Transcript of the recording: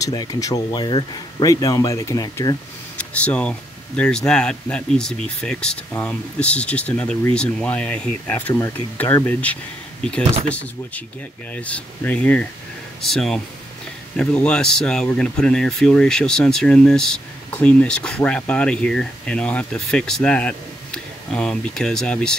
To that control wire right down by the connector. So there's that. That needs to be fixed. This is just another reason why I hate aftermarket garbage, because this is what you get, guys, right here. So nevertheless, we're going to put an air fuel ratio sensor in this, clean this crap out of here, and I'll have to fix that because obviously